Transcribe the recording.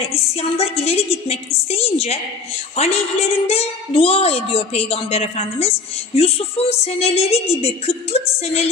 İsyanda ileri gitmek isteyince aleyhlerinde dua ediyor Peygamber Efendimiz. Yusuf'un seneleri gibi kıtlık seneleri.